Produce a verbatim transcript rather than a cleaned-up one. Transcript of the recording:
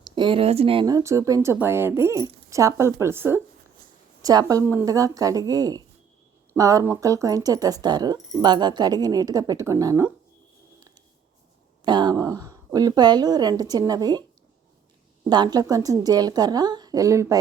ఈరోజు నేను చూపించబోయేది చేపల పులుసు. చేపలు ముందుగా కడిగి మావారు ముక్కలు కొంచెం తెస్తారు. బాగా కడిగి నీట్గా పెట్టుకున్నాను. ఉల్లిపాయలు రెండు చిన్నవి, దాంట్లో కొంచెం జీలకర్ర, వెల్లుల్లిపాయ.